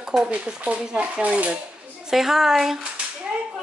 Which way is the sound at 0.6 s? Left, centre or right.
Right.